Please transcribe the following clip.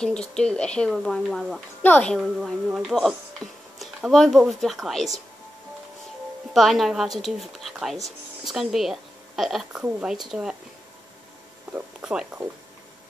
Can just do a Herobrine robot. Not a Herobrine robot, a robot with black eyes. But I know how to do the black eyes. It's going to be a cool way to do it. Quite cool.